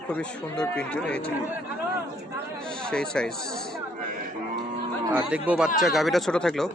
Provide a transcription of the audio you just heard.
খুবই সুন্দর প্রিন্টের, এই যে সেই সাইজ। আর দেখবো বাচ্চা গাভীটা ছোট থাকলেও।